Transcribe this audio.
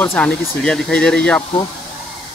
ऊपर से आने की सीढ़ियाँ दिखाई दे रही है आपको।